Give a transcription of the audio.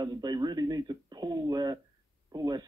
They really need to pull their